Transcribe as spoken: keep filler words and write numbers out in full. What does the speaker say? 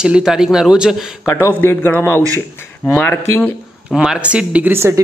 છેલ્લી તારીખના રોજ cut off date ગણવામાં આવશે. Marking, marksheet, degree certificate.